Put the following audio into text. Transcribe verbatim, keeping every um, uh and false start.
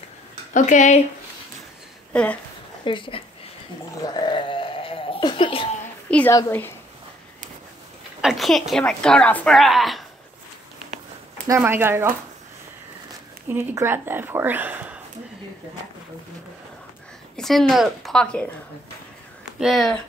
Okay. Yeah, there's Dad. He's ugly. I can't get my coat off. Never mind, I got it off. You need to grab that for her. What did you do with your hat that goes with it? It's in the pocket. Yeah.